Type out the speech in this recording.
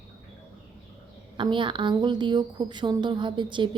আমি আঙ্গুল দিয়েও খুব সুন্দরভাবে চেপে।